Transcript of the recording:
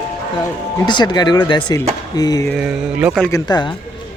Interstate ಗಾಡಿಗಳು ಜಾಸ್ತಿ ಇಲ್ಲಿ, ಈ ಲೋಕಲ್ಗಿಂತ.